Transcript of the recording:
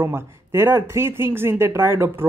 Trauma. There are three things in the triad of trauma.